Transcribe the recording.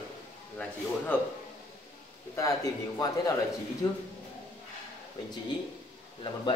Là trĩ hỗn hợp. Chúng ta tìm hiểu qua thế nào là trĩ trước. Bệnh trĩ là một bệnh.